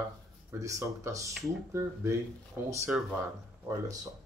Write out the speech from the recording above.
Uma edição que está super bem conservada, olha só.